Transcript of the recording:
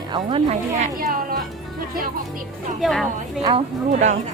เอาเงินให้แม่ เดียวละชุดเดียว60 เดียว เอารูดเอา